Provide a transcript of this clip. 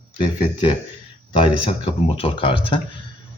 BFT dairesel kapı motor kartı.